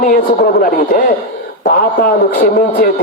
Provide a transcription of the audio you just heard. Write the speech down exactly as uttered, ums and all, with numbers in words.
యేసు ప్రభుని అడిగితే, పాపాలు క్షమించే.